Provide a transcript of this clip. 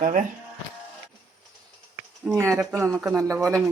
ഇനി അരപ്പ് നമുക്ക് നല്ലപോലെ.